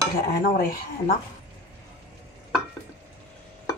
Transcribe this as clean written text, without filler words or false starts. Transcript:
أنا وريحانه.